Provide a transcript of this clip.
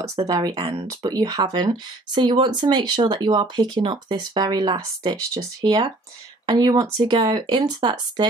To the very end, but you haven't. So you want to make sure that you are picking up this very last stitch just here, and you want to go into that stitch.